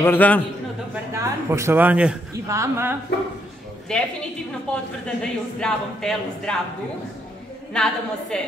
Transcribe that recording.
Dobar dan. Dobar dan. Poštovanje. I vama. Definitivno potvrda da je u zdravom telu zdrav duh. Nadamo se.